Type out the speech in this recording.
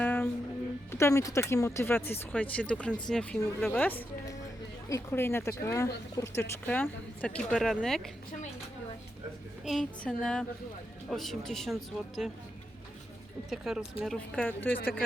Da mi to takiej motywacji, słuchajcie, do kręcenia filmu dla Was. I kolejna taka kurteczka, taki baranek. I cena 80 zł. I taka rozmiarówka. To jest taka.